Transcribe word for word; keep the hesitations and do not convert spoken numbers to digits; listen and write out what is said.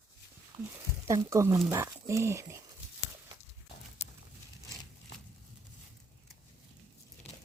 ตั้งกล้องลำบากเด้นี่